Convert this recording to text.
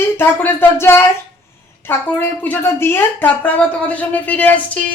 ঠাকুরের দরজায় ঠাকুরের পুজোটা দিয়ে তারপর আবার তোমাদের সামনে ফিরে আসছি।